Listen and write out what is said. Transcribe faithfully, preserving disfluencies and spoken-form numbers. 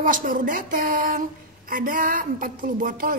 Awas baru datang, ada empat puluh botol.